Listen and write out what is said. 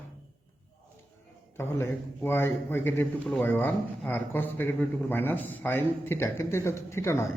তাহলে ওয়াইকে ডেরিভেটিভ করলে Y one, আর কস থিটাকে derivative করলে minus sine theta, কিন্তু এটা তো থিটা নয়।